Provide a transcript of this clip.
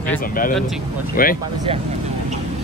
没什么。跟紧，我去喂。帮一下。